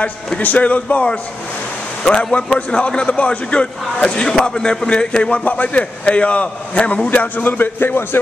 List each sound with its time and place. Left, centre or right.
0.4 s a man's voice: left